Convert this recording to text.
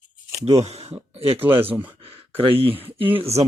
Як лезом краї і.